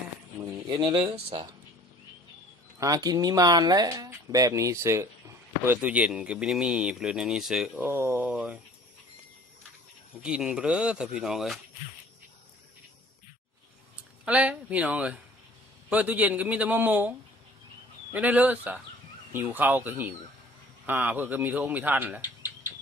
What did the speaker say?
มื้อนี้เอ็ดแนวเลอซะ หากินมีมานแล้ว แบบนี้เสอะ เปิดตู้เย็นก็บ่ได้มีเพลินอันนี้เสอะ โอ้ย กินเพลินซะพี่น้องเอ้ย เอาแหละพี่น้องเอ้ย เปิดตู้เย็นก็มีแต่มะม่วง ไม่ได้เลยซะ หิวข้าวก็หิว หาเพื่อก็มีทงมีทันแหล้ว